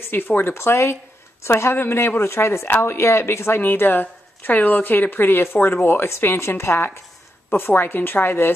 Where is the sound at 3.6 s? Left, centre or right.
Left.